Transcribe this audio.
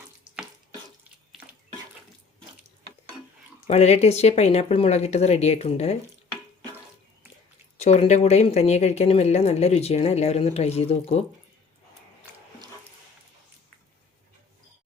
വളരെ ടേസ്റ്റിയായ പൈനാപ്പിൾ മുളകിട്ടത് റെഡിയായിട്ടുണ്ട്. ചോറിന്റെ കൂടെയും തനിയെ കഴിക്കാനും എല്ലാം നല്ല രുചിയാണ്. എല്ലാവരും ഒന്ന് ട്രൈ ചെയ്ത് നോക്കൂ.